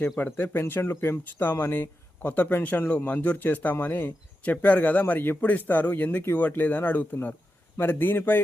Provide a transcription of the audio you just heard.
చేపడితే పెన్షన్లు పెంచుతామని, కొత్త పెన్షన్లు మంజూరు చేస్తామని చెప్పారు కదా, మరి ఎప్పుడు ఇస్తారు, ఎందుకు ఇవ్వట్లేదు అని అడుగుతున్నారు. మరి దీనిపై